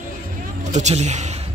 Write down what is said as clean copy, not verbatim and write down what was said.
तो चलिए।